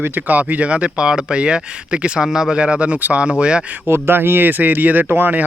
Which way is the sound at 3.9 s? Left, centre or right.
Right.